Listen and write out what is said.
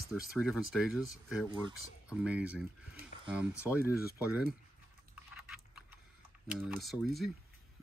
There's three different stages. It works amazing. So all you do is just plug it in, and it's so easy.